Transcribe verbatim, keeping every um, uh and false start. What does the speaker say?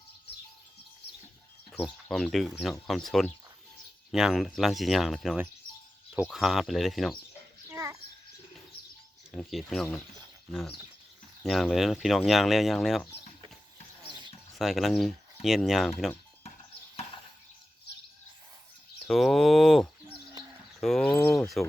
โอ้ความดื้อพี่น้องความซน ย่างล่างสีย่างนะพี่น้องเอ้ย ถกขาไปเลยเด้อพี่น้อง สังเกตพี่น้องนะนั่น ย่างเลยนะพี่น้องย่างแล้วย่างแล้ว ใส่กำลังเงียนย่างพี่น้อง โธ่ โธ่โชค